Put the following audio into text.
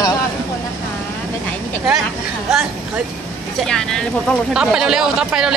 ทุกคนนะคะไปไหนมีแต่คนรักนะคะ อย่านะ ผมต้องลดให้ ต๊อบไปเร็วๆต๊อบไปเร็วๆ.